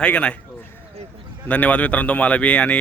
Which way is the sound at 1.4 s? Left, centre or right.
Left.